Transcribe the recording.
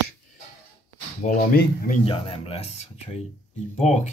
Valami, mindjárt nem lesz, hogyha így bal.